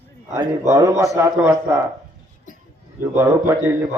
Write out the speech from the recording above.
आणि बाळूमामा 7 वाजता जो बाळू पाटील.